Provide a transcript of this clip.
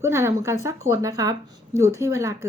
พื้นฐานเหมือนกันสักคนนะครับ อยู่ที่เวลาเกิด